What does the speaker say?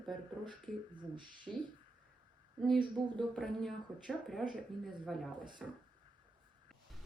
Тепер трошки вужчий, ніж був до прання, хоча пряжа і не звалялася.